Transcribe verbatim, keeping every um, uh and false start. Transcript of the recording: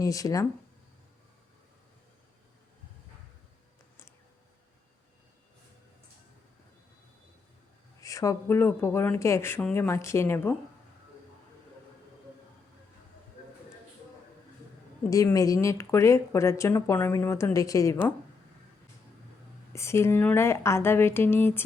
নিয়েছিলাম। সবগুলো উপকরণকে একসঙ্গে মাখিয়ে নেব। দিয়ে ম্যারিনেট করে করার জন্য পনেরো মিনিট মতন রেখে দিব। শিলনোড়ায় আদা বেটে নিয়েছি।